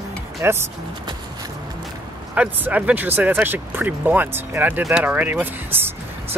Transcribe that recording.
I'd venture to say that's actually pretty blunt, and I did that already with this.